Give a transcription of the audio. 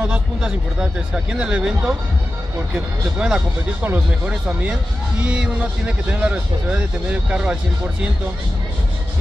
Dos puntos importantes aquí en el evento, porque se pueden a competir con los mejores también y uno tiene que tener la responsabilidad de tener el carro al 100%.